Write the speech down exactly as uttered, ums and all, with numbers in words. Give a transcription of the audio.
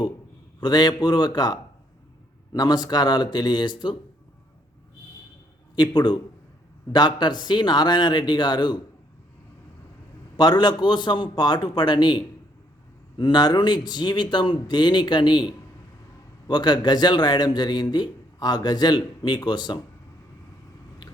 హృదయపూర్వక నమస్కారాలు తెలియజేస్తూ, ఇప్పుడు డాక్టర్ సి నారాయణరెడ్డి గారు పరుల కోసం పాటుపడని నరుని జీవితం దేనికని ఒక గజల్ రాయడం జరిగింది. ఆ గజల్ మీకోసం.